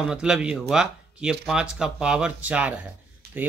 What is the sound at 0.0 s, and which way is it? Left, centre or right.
Speech, centre.